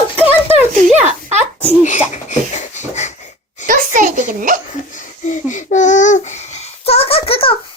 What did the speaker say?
그만 떨어뜨려! 아, 진짜. 또 써야 되겠네? 저거 그거.